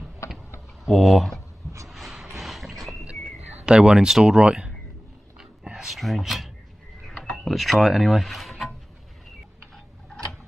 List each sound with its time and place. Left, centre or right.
0.8 s speech: centre
1.9 s horse: centre
3.3 s speech: centre
5.6 s a sound: centre
5.9 s speech: centre
7.2 s a sound: centre
7.4 s speech: centre